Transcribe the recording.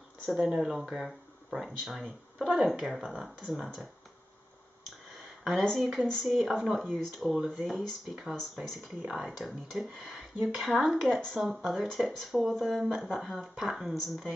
So they're no longer bright and shiny, but I don't care about that, doesn't matter. And as you can see, I've not used all of these because basically I don't need to. You can get some other tips for them that have patterns and things.